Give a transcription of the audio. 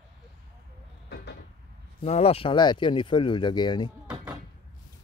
Na, lassan lehet jönni fölüldögélni.